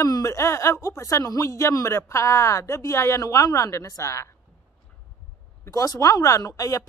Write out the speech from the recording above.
Mmerɛ wopɛ sɛ ne ho yɛ mmerɛ paa, da bi ayɛ no one round ne saa, because one round no ɛyɛ.